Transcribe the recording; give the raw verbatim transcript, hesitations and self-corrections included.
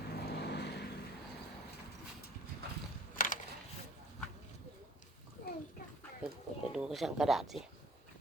ไปไปดูกระช่างกระดาษสิ